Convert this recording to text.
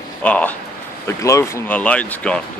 Oh, the glow from the light's gone.